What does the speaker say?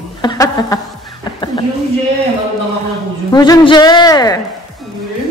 Hujungje! Marunong ako ng Hujungje! Hujungje!